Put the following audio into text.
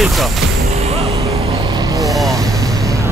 Alter! Boah.